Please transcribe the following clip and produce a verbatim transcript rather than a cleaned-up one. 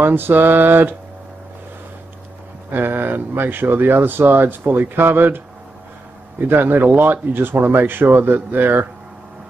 One side, and make sure the other side's fully covered. You don't need a lot, you just want to make sure that they're